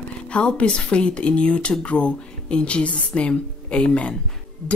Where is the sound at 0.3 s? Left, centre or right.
Left.